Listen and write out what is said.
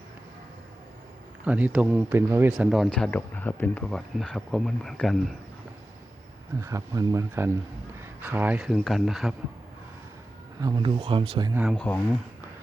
อันนี้ตรงเป็นพระเวสสันดรชาดกนะครับ เป็นประวัตินะครับ ก็เหมือนกัน นะครับเหมือนกัน คล้ายคลึงกันนะครับ เรามาดูความสวยงามของ